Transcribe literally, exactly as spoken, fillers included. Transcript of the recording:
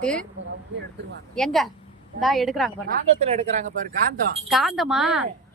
எங்க இந்தா எடுக்கிறாங்க பாருங்க. காந்தத்துல எடுக்கிறாங்க பாரு, காந்தம். காந்தமா?